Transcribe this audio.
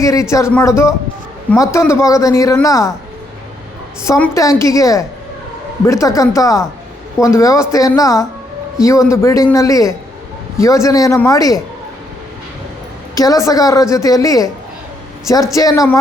Recharge ಮಾಡೋದು, ಮತ್ತೊಂದು ಭಾಗದ ನೀರನ್ನು ಸಂಪ್ ಟ್ಯಾಂಕಿಗೆ ಬಿಡ್ತಕ್ಕಂಥ ಒಂದು ವ್ಯವಸ್ಥೆಯನ್ನು ಈ ಒಂದು ಬಿಲ್ಡಿಂಗ್ನಲ್ಲಿ ಯೋಜನೆಯನ್ನು ಮಾಡಿ ಕೆಲಸಗಾರರ ಜೊತೆಯಲ್ಲಿ ಚರ್ಚೆಯನ್ನು ಮಾಡಿ.